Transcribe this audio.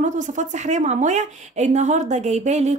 وصفات سحريه مع مايا. النهارده جايبالك.